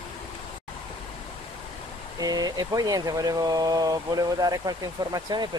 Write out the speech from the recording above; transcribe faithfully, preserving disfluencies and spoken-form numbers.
E, e poi niente, volevo, volevo dare qualche informazione per